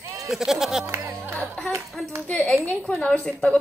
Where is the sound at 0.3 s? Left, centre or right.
Centre.